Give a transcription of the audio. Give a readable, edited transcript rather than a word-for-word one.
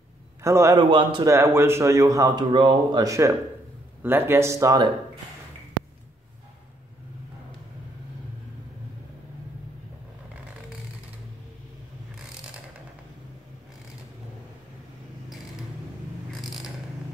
Hello everyone, today I will show you how to row a ship. Let's get started.